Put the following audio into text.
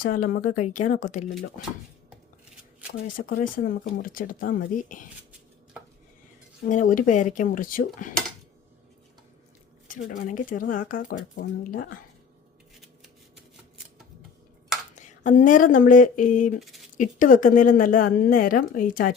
നമുക്ക് കഴിക്കാനൊക്കത്തില്ലല്ലോ. കുറേശ്ശെ കുറേശ്ശെ നമുക്ക് മുറിച്ചെടുത്താൽ മതി. അങ്ങനെ ഒരു പേരയ്ക്ക മുറിച്ചു. ഇച്ചിരി കൂടെ വേണമെങ്കിൽ ചെറുതാക്കാം, കുഴപ്പമൊന്നുമില്ല. അന്നേരം നമ്മൾ ഈ ഇട്ട് വെക്കുന്നതിലും നല്ലത് അന്നേരം ഈ.